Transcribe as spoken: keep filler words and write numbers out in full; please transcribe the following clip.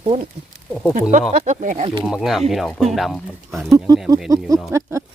พุ่น โอ้โหพุ่นเนาะ แม่น จุ่มมักงามพี่น้องเพิ่งดำป่านนี้ยังแนมเห็นอยู่เนาะ